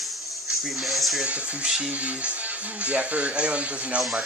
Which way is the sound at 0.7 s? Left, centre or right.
Centre.